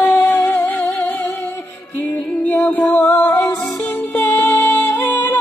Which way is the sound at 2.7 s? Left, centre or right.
Left.